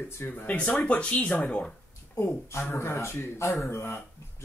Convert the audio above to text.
Too mad. Like somebody put cheese on my door. Oh, I remember What kind of that. cheese? I remember that.